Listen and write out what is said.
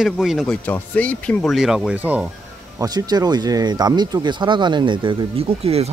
보이는 거 있죠. 세이핀 볼리라고 해서 실제로 이제 남미 쪽에 살아가는 애들, 미국 쪽에.